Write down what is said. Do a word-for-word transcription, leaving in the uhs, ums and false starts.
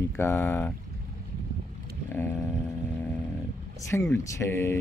그러니까 에, 생물체.